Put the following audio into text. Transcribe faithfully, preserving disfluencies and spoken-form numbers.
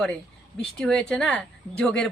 করে বৃষ্টি হয়েছে না, যোগের।